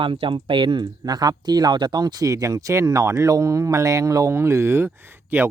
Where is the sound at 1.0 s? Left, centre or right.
Right.